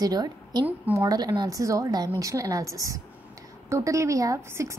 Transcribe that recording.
Considered in modal analysis or dimensional analysis. Totally we have six